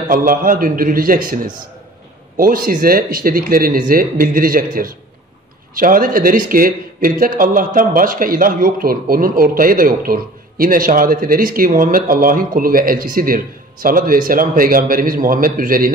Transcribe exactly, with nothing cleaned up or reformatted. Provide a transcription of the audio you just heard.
Allah'a döndürüleceksiniz. O size işlediklerinizi bildirecektir. Şehadet ederiz ki bir tek Allah'tan başka ilah yoktur. Onun ortağı da yoktur. Yine şehadet ederiz ki Muhammed Allah'ın kulu ve elçisidir. Salat ve selam Peygamberimiz Muhammed üzerine.